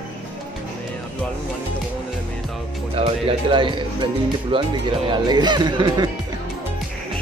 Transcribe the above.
මේ අපි බලමු මලින්ක කොහොමද මේ තව ටිකක් වෙලා බැඳී ඉන්න පුළුවන්ද කියලා මේ අල්ලගෙන.